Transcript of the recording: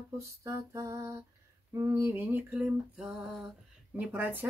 Пустота, не вини Климта, не протя.